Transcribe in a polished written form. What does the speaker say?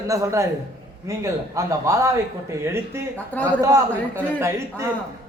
என்ன சொல்றாரு? நீங்கள் அந்த வாளாவை கோட்டையை எரித்து ரத்னாபுரி பட்டணத்தை அழித்து.